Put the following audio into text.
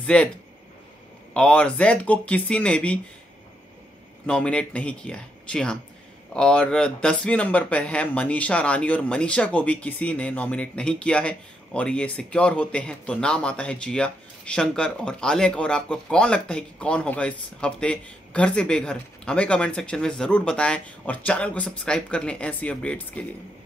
जैद, और जैद को किसी ने भी नॉमिनेट नहीं किया है। जी हाँ। और 10वीं नंबर पर है मनीषा रानी, और मनीषा को भी किसी ने नॉमिनेट नहीं किया है और ये सिक्योर होते हैं। तो नाम आता है जिया शंकर और आलिया का। और आपको कौन लगता है कि कौन होगा इस हफ्ते घर से बेघर, हमें कमेंट सेक्शन में जरूर बताएं और चैनल को सब्सक्राइब कर लें ऐसी अपडेट्स के लिए।